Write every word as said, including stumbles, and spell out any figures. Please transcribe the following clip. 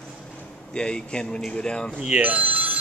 Yeah, you can when you go down. Yeah.